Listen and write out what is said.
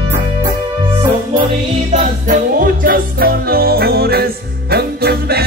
Son bonitas de muchos colores, con tus